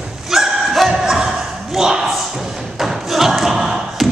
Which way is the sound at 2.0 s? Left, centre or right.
Centre.